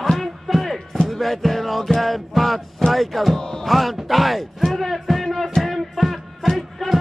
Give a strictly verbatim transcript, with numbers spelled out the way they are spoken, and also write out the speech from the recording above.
反対。すべての原発再稼働反対。すべての原発再稼働。